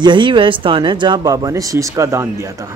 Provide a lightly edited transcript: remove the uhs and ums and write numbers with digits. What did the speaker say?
यही वह स्थान है जहां बाबा ने शीश का दान दिया था।